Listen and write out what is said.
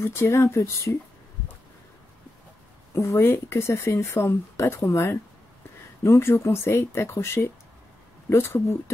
Vous tirez un peu dessus. Vous voyez que ça fait une forme pas trop mal. Donc je vous conseille d'accrocher l'autre bout.